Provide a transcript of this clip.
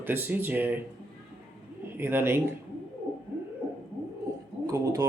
করতেছি যে ইদানিং কবুতর।